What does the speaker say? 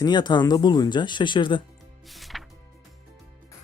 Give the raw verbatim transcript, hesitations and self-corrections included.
Yatağında bulunca şaşırdı.